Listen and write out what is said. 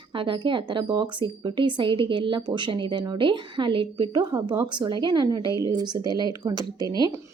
ಹಾಗಾಗಿ ಆ ಥರ ಬಾಕ್ಸ್ ಇಟ್ಬಿಟ್ಟು ಈ ಸೈಡಿಗೆಲ್ಲ ಪೋರ್ಷನ್ ಇದೆ ನೋಡಿ, ಅಲ್ಲಿ ಇಟ್ಬಿಟ್ಟು ಆ ಬಾಕ್ಸ್ ಒಳಗೆ ನಾನು ಡೈಲಿ ಯೂಸದೆಲ್ಲ ಇಟ್ಕೊಂಡಿರ್ತೀನಿ.